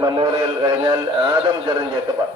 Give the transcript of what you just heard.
Memorial കഴിഞ്ഞാൽ ആദം ജെറിൻ ജേക്കബാണ്.